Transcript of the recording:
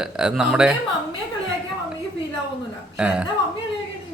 അത് നമ്മുടെ മമ്മിയെ കളിയാക്കിയാൽ മമ്മിക്ക് ഫീൽ ആവുന്നില്ല. പക്ഷെ എന്നെ മമ്മി കളിയാക്കിയാ.